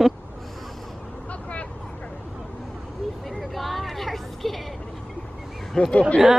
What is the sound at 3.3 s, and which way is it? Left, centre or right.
Vehicle, centre.